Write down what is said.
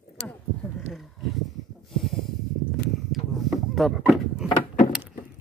Mantap.